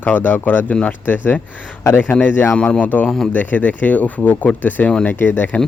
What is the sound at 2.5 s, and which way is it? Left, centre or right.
Speech, left.